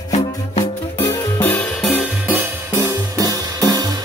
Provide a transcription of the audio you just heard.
(no speech)